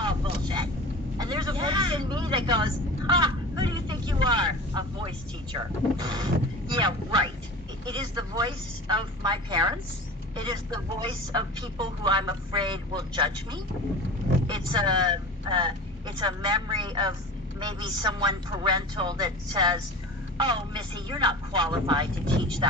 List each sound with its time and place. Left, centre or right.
0.0 s vehicle: centre
6.7 s a woman's voice: centre